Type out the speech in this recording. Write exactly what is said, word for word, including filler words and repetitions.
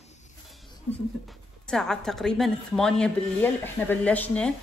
ساعة تقريبا ثمانية بالليل إحنا بلشنا.